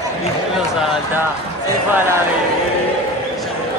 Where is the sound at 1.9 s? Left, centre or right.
Centre.